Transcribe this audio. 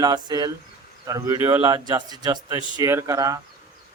असेल तर व्हिडिओला जास्तीत जास्त शेअर करा.